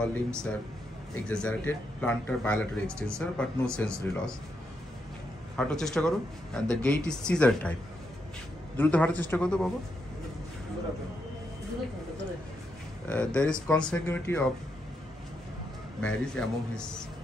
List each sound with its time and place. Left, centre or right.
0.0 s speech: centre
5.6 s speech: centre
8.7 s speech: centre
13.1 s speech: centre
16.0 s speech: centre